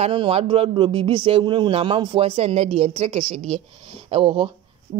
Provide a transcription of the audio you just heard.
No na wadorɔdorɔ biribi sɛ ehunahuna amanfoɔ sɛ nnɛ deɛ nterekehye deɛ ɛwɔ hɔ.